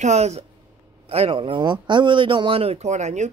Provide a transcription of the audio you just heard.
Because, I don't know, I really don't want to record on YouTube.